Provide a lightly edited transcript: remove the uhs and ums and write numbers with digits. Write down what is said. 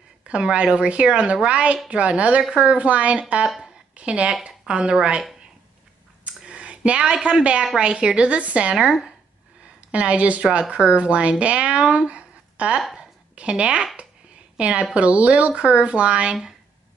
Come right over here on the right, draw another curved line up, connect on the right. Now I come back right here to the center and I just draw a curved line down, up, connect, and I put a little curved line.